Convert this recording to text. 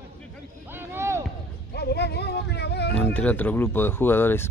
Entre otro grupo de jugadores.